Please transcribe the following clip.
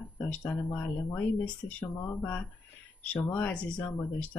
داشتن معلمایی مثل شما و شما عزیزان با داشتن.